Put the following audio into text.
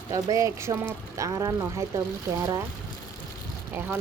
তবে এক সমত আঁরা ন হাইতাম কেঁড়া, এহন।